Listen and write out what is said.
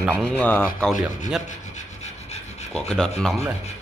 Nóng cao điểm nhất của cái đợt nóng này.